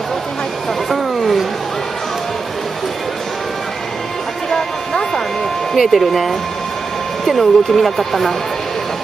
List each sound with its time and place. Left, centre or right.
0.8 s a sound: centre
4.5 s music: centre
5.8 s speech: centre